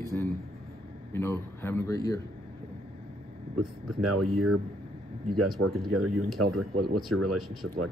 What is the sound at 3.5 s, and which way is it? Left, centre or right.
Speech, right.